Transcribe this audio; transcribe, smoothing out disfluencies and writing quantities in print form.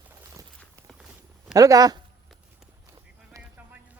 Hello ka?